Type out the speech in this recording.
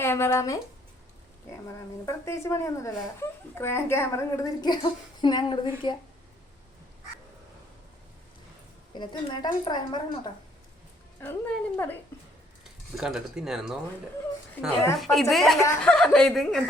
Cameraman. Cameraman പ്രത്യേകിച്ച് പണിയൊന്നുമില്ലല്ലോ. Camera ഇങ്ങോട്ട് തിരിക്കുക, പിന്നെ അങ്ങോട്ട് തിരിക്കുക, പിന്നെ തിന്നിട്ട് അഭിപ്രായം പറയണം കേട്ടോ. എന്നാലും പറയും. ഇത് കണ്ടിട്ട് തിന്നാനും തോന്നില്ല. ഇത് ഇത് ഇങ്ങനെ.